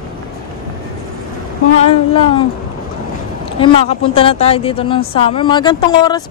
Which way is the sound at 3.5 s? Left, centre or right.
Centre.